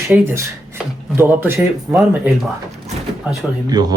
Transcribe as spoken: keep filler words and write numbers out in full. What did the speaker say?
Şeydir. Şimdi dolapta şey var mı elma? Aç bakayım. Yok.